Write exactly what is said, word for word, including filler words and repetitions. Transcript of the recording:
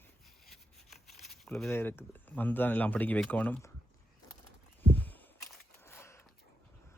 விதை இருக்குது. வந்து தான் எல்லாம் பிடிக்கி வைக்கணும்.